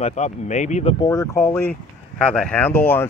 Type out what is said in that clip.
I thought maybe the Border Collie had a handle on.